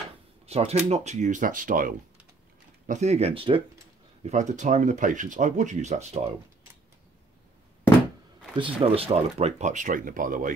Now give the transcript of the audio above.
So I tend not to use that style. Nothing against it. If I had the time and the patience, I would use that style. This is another style of brake pipe straightener, by the way.